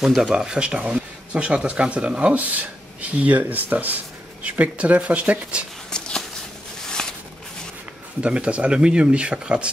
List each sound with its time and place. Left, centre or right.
0.2 s speech: centre
5.9 s a sound: centre
8.2 s speech: right